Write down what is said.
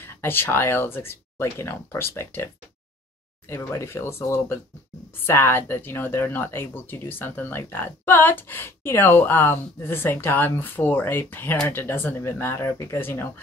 a child's, like, you know, perspective, everybody feels a little bit sad that, you know, they're not able to do something like that. But, you know, at the same time, for a parent, it doesn't even matter because, you know,